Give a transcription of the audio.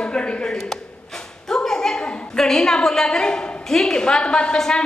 कड़ी कड़ी। तू क्या देखा है? घणी ना बोला करे, ठीक है, बात बात पे स्यान।